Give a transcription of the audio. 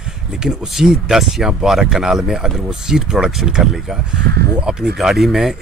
लेकिन उसी 10 या 12 कनाल में अगर वो सीड प्रोडक्शन कर लेगा, वो अपनी गाड़ी में।